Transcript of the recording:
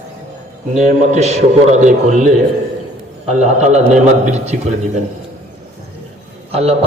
নেয়ামতের শুকর আদায় করলে আল্লাহ তাআলা নেয়ামত বৃদ্ধি করে দিবেন। আল্লাহ।